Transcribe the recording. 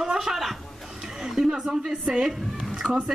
Vou chorar. E nós vamos vencer, com certeza.